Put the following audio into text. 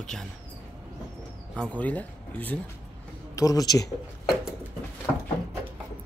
Mana ko'ringlar yuzini. To'rtburchak.